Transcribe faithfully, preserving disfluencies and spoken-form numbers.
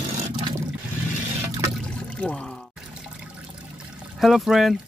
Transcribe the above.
Wow. Hello friend.